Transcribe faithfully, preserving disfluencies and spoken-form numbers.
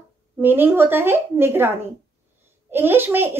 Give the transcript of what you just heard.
Meaning होता है निगरानी। इंग्लिश में।